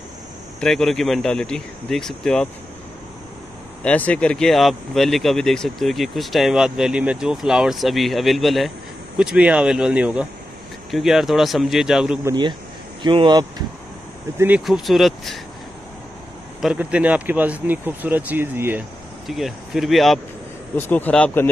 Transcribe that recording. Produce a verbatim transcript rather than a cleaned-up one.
ट्रैकरों की मेंटालिटी देख सकते हो आप। ऐसे करके आप वैली का भी देख सकते हो कि कुछ टाइम बाद वैली में जो फ्लावर्स अभी अवेलेबल है कुछ भी यहाँ अवेलेबल नहीं होगा। क्योंकि यार थोड़ा समझिए, जागरूक बनिए। क्यों आप इतनी खूबसूरत प्रकृति ने आपके पास इतनी खूबसूरत चीज़ दी है, ठीक है, फिर भी आप उसको ख़राब करने।